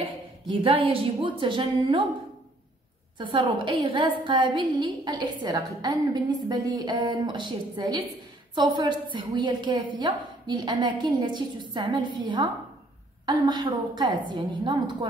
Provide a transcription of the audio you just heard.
لذا يجب تجنب تسرب أي غاز قابل للاحتراق. الآن بالنسبة للمؤشر الثالث، توفير التهوية الكافية للأماكن التي تستعمل فيها المحروقات. يعني هنا مذكور.